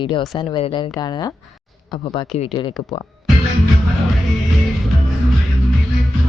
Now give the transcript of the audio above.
Video അവസാനം വരെ എല്ലാവരും കാണുക. അപ്പോൾ ബാക്കി വീഡിയോയിലേക്ക് പോവാം.